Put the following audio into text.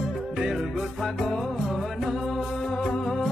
Delgo thagono.